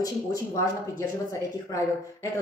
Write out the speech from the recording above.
Очень-очень важно придерживаться этих правил. Это